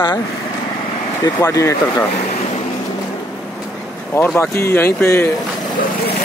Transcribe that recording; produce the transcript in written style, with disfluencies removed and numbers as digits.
है एक कोऑर्डिनेटर का, और बाकी यहीं पे।